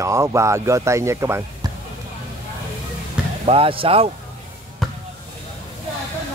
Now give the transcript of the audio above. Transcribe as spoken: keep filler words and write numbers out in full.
Nhỏ và gơ tay nha các bạn. Ba sáu.